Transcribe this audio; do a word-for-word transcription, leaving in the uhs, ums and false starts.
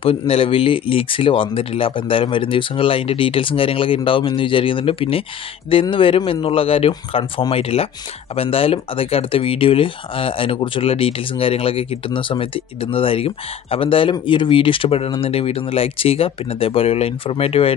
ഇപ്പോൾ നിലവിൽ ലീക്സിൽ വന്നിട്ടില്ല. അപ്പോൾ എന്തായാലും വരും ദിവസങ്ങളിൽ അതിന്റെ ഡീറ്റെയിൽസും കാര്യങ്ങളൊക്കെ ഉണ്ടാവുമെന്ന് വിചാരിക്കുന്നുണ്ട്. പിന്നെ ഇതെന്ന് വരും എന്നുള്ള കാര്യം കൺഫേം ആയിട്ടില്ല. അപ്പോൾ എന്തായാലും അതൊക്കെ അടുത്ത വീഡിയോയിൽ അതിനെക്കുറിച്ചുള്ള ഡീറ്റെയിൽസും കാര്യങ്ങളൊക്കെ കിട്ടുന്ന സമയത്ത് ഇടുന്നതായിരിക്കും. അപ്പോൾ എന്തായാലും ഈ ഒരു വീഡിയോ ഇഷ്ടപ്പെടണമെന്നുണ്ടെങ്കിൽ വീഡിയോ ഒന്ന് ലൈക്ക് ചെയ്യുക. പിന്നെ അതേപോലെയുള്ള ഇൻഫോർമേറ്റീവ്.